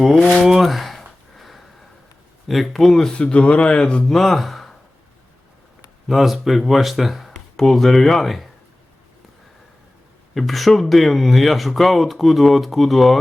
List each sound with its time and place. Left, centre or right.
0.4 s a sound: centre
2.5 s speech: centre
3.2 s speech: left
4.1 s speech: centre
6.1 s speech: centre
10.3 s speech: centre